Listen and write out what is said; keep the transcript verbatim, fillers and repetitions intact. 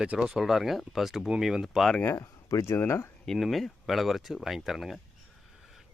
லட்ச ரூபா சொல்கிறாருங்க. ஃபஸ்ட்டு பூமி வந்து பாருங்கள், பிடிச்சதுன்னா இன்னுமே விலை குறைச்சி வாங்கி தரணுங்க.